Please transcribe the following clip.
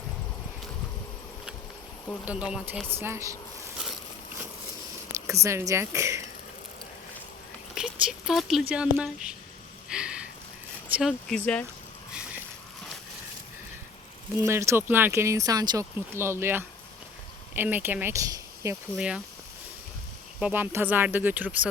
Burada domatesler kızaracak. Küçük patlıcanlar. Çok güzel. Bunları toplarken insan çok mutlu oluyor. Emek emek yapılıyor. Babam pazarda götürüp satıyor.